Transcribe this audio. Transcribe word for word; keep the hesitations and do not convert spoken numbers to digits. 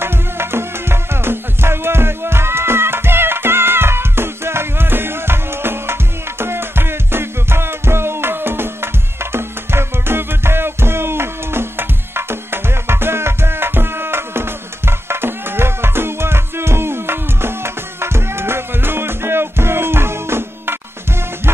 Uh, I say what? Tuesday, honey. Big Chief and Monroe. And my Riverdale crew. And my Bad Bad Mob. And my two one two. And my Louisdale crew.